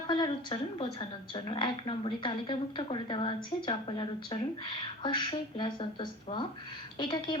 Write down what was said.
জফলার উচ্চারণ বোঝানোর জন্য 1 নম্বরে তালিকাভুক্ত করে দেওয়া আছে জফলার উচ্চারণ হস্যই প্লাস অন্তস্ত্ব। এটাকে।